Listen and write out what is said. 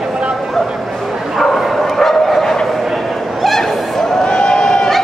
What I'll do when I'm ready.